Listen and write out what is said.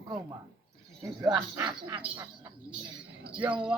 என்.